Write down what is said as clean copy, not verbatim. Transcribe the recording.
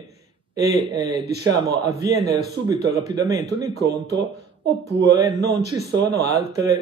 e diciamo avviene subito rapidamente un incontro, oppure non ci sono altre